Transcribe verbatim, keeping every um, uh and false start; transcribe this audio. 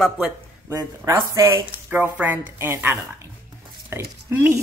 Up with, with Ralsei, girlfriend, and Adeline. Like me.